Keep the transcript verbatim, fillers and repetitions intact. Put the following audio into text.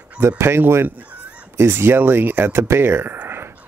The penguin is yelling at the bear.